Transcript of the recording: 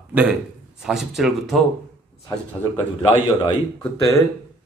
네, 40절부터 44절까지 우리 Liar Lie. 그때.